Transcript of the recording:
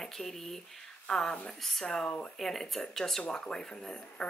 at KD. And it's just a walk away from the